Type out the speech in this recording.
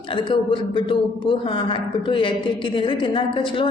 ಅದಕ್ಕೆ ಹುರಿದ್ಬಿಟ್ಟು ಉಪ್ಪು ಹಾಕಿಬಿಟ್ಟು ಎತ್ತಿ ಇಟ್ಟಿದ್ದೀನಿ ರೀ. ತಿನ್ನಕ್ಕೆ ಚಲೋ.